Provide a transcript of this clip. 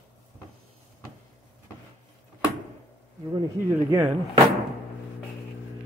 We're going to heat it again.